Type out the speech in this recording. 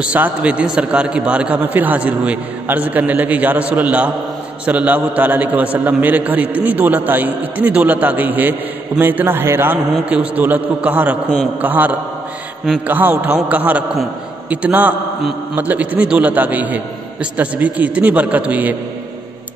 सातवें दिन सरकार की बारगाह में फिर हाजिर हुए, अर्ज़ करने लगे, या रसूलुल्लाह सल्लल्लाहु ताला अलैहि वसल्लम, मेरे घर इतनी दौलत आई, इतनी दौलत आ गई है, मैं इतना हैरान हूँ कि उस दौलत को कहाँ रखूँ, कहाँ उठाऊँ, कहाँ रखूँ, इतना मतलब इतनी दौलत आ गई है, इस तस्बीह की इतनी बरकत हुई है।